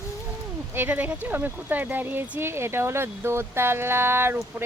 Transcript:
এটা দেখেছো আমি কোথায় দাঁড়িয়েছি? এটা হলো দোতলার উপরে।